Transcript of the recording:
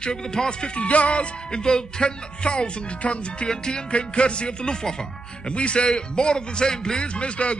Over the past 50 years involved 10,000 tons of TNT and came courtesy of the Luftwaffe. And we say, more of the same, please, Mr.